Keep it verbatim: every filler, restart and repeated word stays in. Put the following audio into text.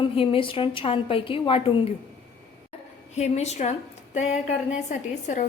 हे मिश्रण छानपैकी वाटून घेऊ. हे मिश्रण तयार करण्यासाठी सर्व.